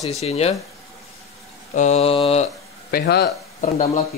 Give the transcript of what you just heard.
Posisinya pH terendam lagi.